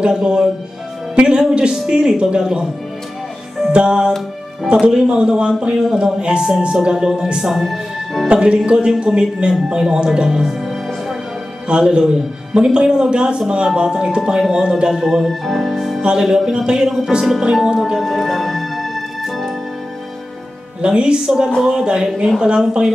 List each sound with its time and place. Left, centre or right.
0.0 s speech: centre
3.6 s music: centre
4.6 s speech: centre
7.4 s speech: centre
8.3 s speech: centre
16.0 s speech: centre
17.9 s music: centre
20.8 s speech: centre